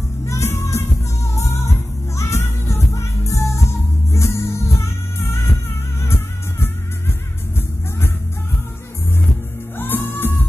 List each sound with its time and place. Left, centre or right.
0.3 s music: left
9.8 s music: left